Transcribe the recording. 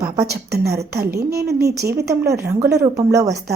బాబా చెప్తున్నారు, తల్లి, నేను నీ జీవితంలో రంగుల రూపంలో వస్తాను.